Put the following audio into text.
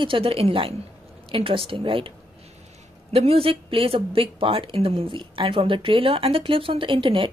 Each other in line. Interesting, right? The music plays a big part in the movie, and from the trailer and the clips on the internet,